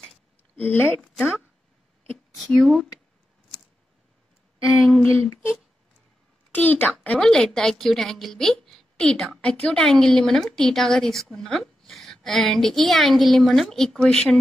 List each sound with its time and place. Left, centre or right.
0.6 s speech: left
2.3 s a woman's voice: centre
4.8 s a woman's voice: centre
6.5 s a woman's voice: centre